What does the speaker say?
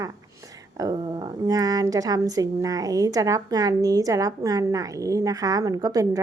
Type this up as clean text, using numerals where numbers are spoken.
งานจะทำสิ่งไหนจะรับงานนี้จะรับงานไหนนะคะ มันก็เป็น